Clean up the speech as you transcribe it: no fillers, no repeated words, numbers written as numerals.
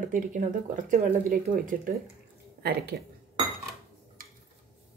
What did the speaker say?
എടുത്തിരിക്കുന്നത്. കുറച്ച് വെള്ളത്തിലേക്ക് ഒഴിച്ചിട്ട് അരയ്ക്കാം.